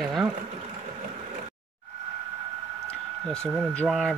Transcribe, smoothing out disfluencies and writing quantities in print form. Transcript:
Now. Yeah, so we're going to drive.